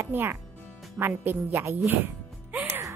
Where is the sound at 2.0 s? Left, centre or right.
Right.